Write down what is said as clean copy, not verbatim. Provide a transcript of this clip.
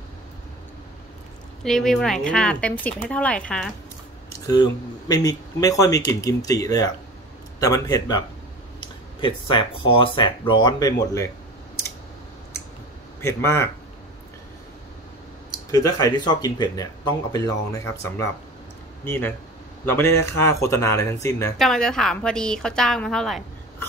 รีวิวหน่อยค่ะ เต็ม10ให้เท่าไหร่คะ คือไม่ค่อยมีกลิ่นกิมจิเลยอะแต่มันเผ็ดแบบ เผ็ดแสบคอแสบร้อนไปหมดเลย เผ็ดมาก คือถ้าใครที่ชอบกินเผ็ดเนี่ย ต้องเอาไปลองนะครับสำหรับนี่นะ เราไม่ได้ค่าโฆษณาอะไรทั้งสิ้นนะ กำลังจะถามพอดีเขาจ้างมาเท่าไหร่